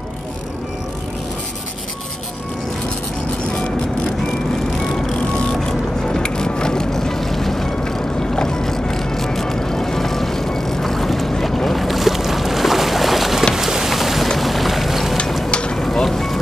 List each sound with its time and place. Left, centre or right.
5.4 s vehicle: centre
13.6 s rain: centre
14.3 s music: centre
15.5 s a sound: centre
15.8 s music: centre